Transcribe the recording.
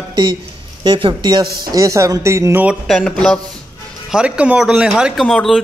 A50s، A70، Note 10 Plus، ہر اک model نیں، ہر اک ماڈل۔